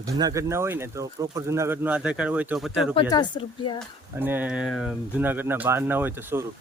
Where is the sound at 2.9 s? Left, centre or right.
Centre.